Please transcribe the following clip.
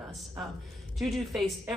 Us. Juju faced